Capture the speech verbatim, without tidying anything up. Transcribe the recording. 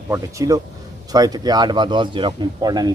পটে ছিল, ছয় থেকে আট বা দশ যেরকম পট আমি।